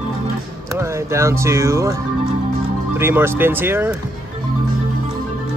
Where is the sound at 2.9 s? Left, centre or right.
Centre.